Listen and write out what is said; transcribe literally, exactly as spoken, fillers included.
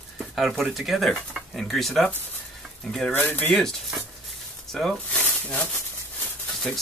how to put it together and grease it up and get it ready to be used. So, you know, just take